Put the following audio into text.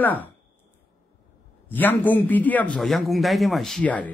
လား။ ရန်ကုန် PDF ဆို ရန်ကုန်တိုင်းထဲမှာ ရှိရတယ်။